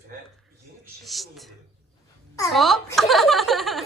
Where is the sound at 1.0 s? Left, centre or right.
Centre.